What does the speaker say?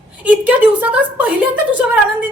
इतक्या दिवसात आज पहिल्यांदा तुझ्यावर आनंदी.